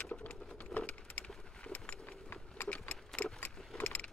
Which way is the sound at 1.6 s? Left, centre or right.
Left.